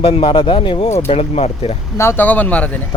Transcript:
ಬಂದು ಮಾರದ, ನೀವು ಬೆಳೆದು ಮಾರ್ತೀರಾ? ನಾವು ತಗೊಬಂದು ಮಾರೋದೇನೆ.